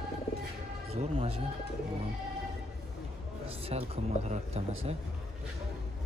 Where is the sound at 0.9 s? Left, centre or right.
Right.